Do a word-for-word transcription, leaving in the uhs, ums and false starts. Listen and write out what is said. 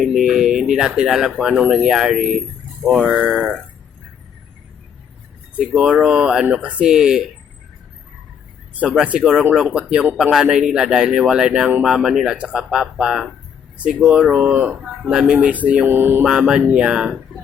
Hindi natin alam kung anong nangyari or siguro ano kasi sobra siguro lungkot yung panganay nila dahil hiwalay ng mama nila tsaka papa. Siguro namimiss niya yung mama niya.